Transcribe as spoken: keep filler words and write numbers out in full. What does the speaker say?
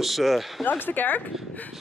Dus, uh... Langs de kerk.